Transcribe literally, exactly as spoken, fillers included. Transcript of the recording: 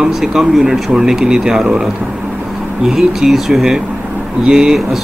कम से कम यूनिट छोड़ने के लिए तैयार हो रहा था। यही चीज़ जो है ये।